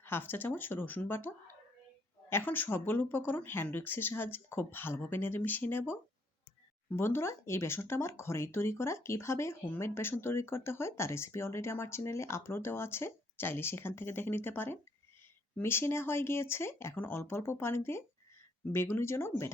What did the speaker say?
Half চা চামচ রসুন বাটা। এখন সবগুলো উপকরণ হ্যান্ড উইক্সের সাহায্যে খুব ভালোভাবে নেড়ে মিশিয়ে নেব। বন্ধুরা, এই বেসনটা আমার ঘরেই তৈরি করা। কিভাবে হোমমেড বেসন তৈরি করতে হয় তার রেসিপি অলরেডি আমার চ্যানেলে আপলোড দেওয়া আছে, চাইলে সেখান থেকে দেখে নিতে পারেন। মিশিয়ে নেওয়া হয়ে গিয়েছে। এখন অল্প অল্প পানি দিয়ে বেগুনির জন্য ব্যাটার।